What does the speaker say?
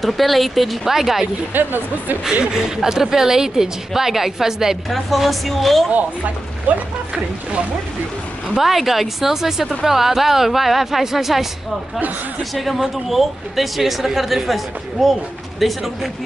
Atropelated. Vai, Gag. Nós vamos ser o quê? Atropelated. Vai, Gag, faz o deb. O cara falou assim, uou. Ó, sai, olha pra frente, pelo amor de Deus. Vai, Gag, senão você vai ser atropelado. Vai, vai, vai, faz, faz, faz. Ó, o cara assim, você chega, manda o uou. Daí chega assim na cara dele e faz uou. Daí você dá um tempinho.